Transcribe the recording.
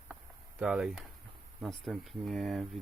Dalej. Następnie.